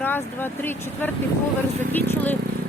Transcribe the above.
Раз, два, три, четвертий поверх закінчили.